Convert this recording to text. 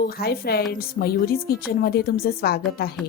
Hi friends, मयुरीज किचनमध्ये तुमचं स्वागत आहे.